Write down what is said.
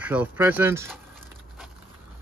Shelf present.